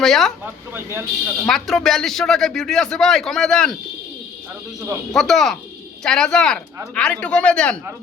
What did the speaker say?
ভাইয়া? মাত্র ভাই 4200 টাকা। মাত্র 4200 টাকায় বিউটি আছে ভাই, কমায় দেন। আরো 200 কম। কত? 4000। আর একটু কমে দেন। আরো।